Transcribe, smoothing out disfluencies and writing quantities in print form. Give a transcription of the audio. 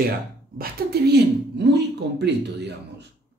Bastante bien, muy completo, digamos.